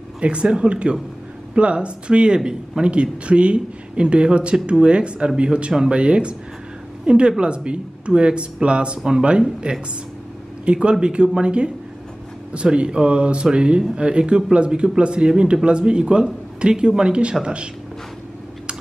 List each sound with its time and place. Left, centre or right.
0.2 s speech: right